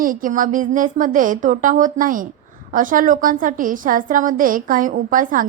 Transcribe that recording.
किंवा बिझनेसमध्ये तोटा होत नाही, अशा लोकांसाठी शास्त्रामध्ये काही उपाय सांगितले.